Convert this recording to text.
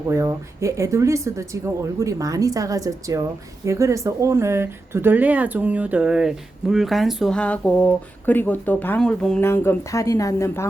고요. 예, 에둘리스도 지금 얼굴이 많이 작아졌죠. 예, 그래서 오늘 두들레아 종류들 물 간수하고 그리고 또 방울복랑금 탈이 났는